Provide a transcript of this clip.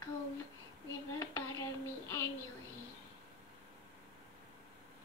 Cold never bothered me anyway.